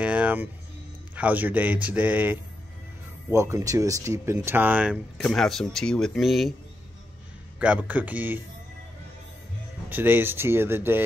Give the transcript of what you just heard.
How's your day today? Welcome to A Steep in Time. Come have some tea with me. Grab a cookie. Today's tea of the day.